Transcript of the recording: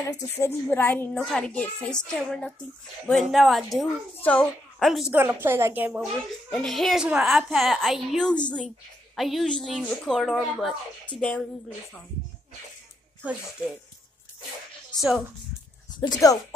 Nights at Freddy's, but I didn't know how to get face cam or nothing. But now I do. So I'm just gonna play that game over. And here's my iPad. I usually record on, but today I'm using the phone because it's dead. So let's go.